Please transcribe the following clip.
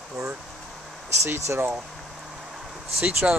Or seats at all. Seats are out.